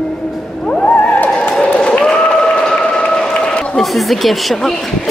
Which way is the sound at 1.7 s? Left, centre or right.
Left.